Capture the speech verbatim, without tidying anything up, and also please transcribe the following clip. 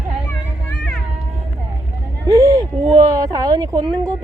우와, 다은이 걷는 거.